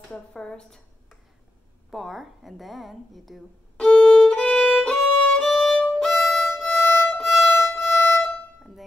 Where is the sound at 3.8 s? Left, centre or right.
Centre.